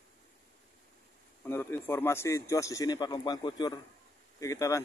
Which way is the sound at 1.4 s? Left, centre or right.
Centre.